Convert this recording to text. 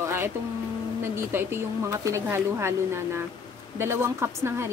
Itong nandito, ito yung mga pinaghalo-halo na 2 cups ng harina.